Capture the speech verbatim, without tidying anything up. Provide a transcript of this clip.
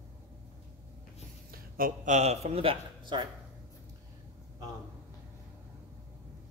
Oh, uh, from the back, sorry. Um,